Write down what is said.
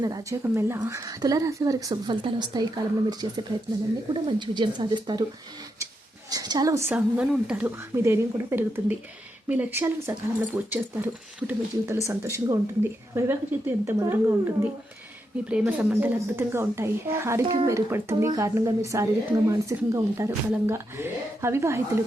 రాజయోగం వల్ల తులారాశి వారికి శుభ ఫలితాలు వస్తాయి. ఈ కాలంలో మీరు చేసే ప్రయత్నాలన్నీ కూడా మంచి విజయం సాధిస్తారు. చాలా ఉత్సాహంగానూ ఉంటారు. మీ ధైర్యం కూడా పెరుగుతుంది. మీ లక్ష్యాలను సకాలంలో పూర్తి చేస్తారు. కుటుంబ జీవితంలో సంతోషంగా ఉంటుంది. వైవాహిక జీవితం ఎంత మధురంగా ఉంటుంది. మీ ప్రేమ సంబంధాలు అద్భుతంగా ఉంటాయి. ఆరోగ్యం మెరుగుపడుతుంది. కారణంగా మీరు శారీరకంగా, మానసికంగా ఉంటారు బలంగా. అవివాహితులు.